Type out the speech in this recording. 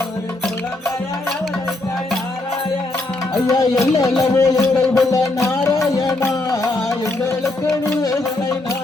குழந்தையாய் அவதரித்தாய் நாராயணா. ஐயா எல்லளவோ எங்கள் குல நாராயணா, எங்களுக்கு நீ துணை.